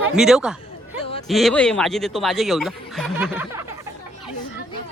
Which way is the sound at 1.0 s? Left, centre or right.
Left.